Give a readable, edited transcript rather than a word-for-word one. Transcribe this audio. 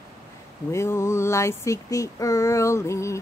Will I seek thee early?